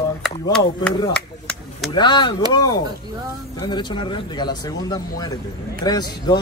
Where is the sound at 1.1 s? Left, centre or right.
Centre.